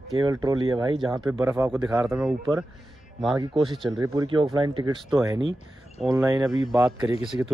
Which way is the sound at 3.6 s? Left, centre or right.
Centre.